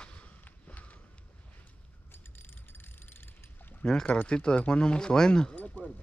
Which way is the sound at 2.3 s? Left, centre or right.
Left.